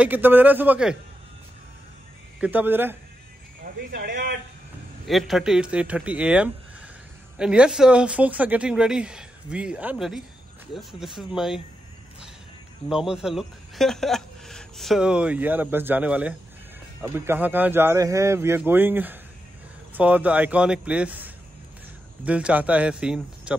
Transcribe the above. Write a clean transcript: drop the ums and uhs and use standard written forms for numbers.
कितने बज रहे हैं सुबह के? कितना बज रहा है? अभी 8:30। 8:30, it's 8:30 AM. And yes, folks are getting ready. I am ready. Yes, this is my normal सा लुक। सो यार अब बस जाने वाले हैं। अभी कहाँ कहाँ जा रहे हैं? We are going for the iconic place, दिल चाहता है सीन।